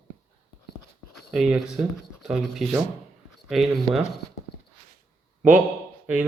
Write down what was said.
Ax 더하기 b죠. A는 뭐야? 뭐? A는